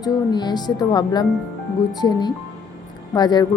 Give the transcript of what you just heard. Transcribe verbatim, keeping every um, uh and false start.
নিয়ে এসছে, তো ভাবলাম গুছিয়ে নিই বাজারগুলো।